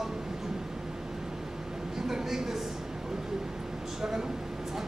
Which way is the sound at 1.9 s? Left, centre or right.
Centre.